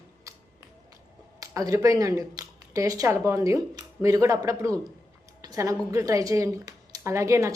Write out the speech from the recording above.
అదిరిపోయిందండి, taste చాలా బాగుంది. మీరు కూడా అప్పుడప్పుడు శనగ గుగ్గులు ట్రై చేయండి. అలాగే నా